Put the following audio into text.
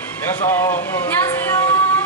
안녕하세요. 안녕하세요.